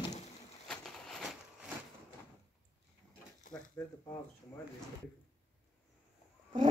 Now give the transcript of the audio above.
Naq bel te paso chamani.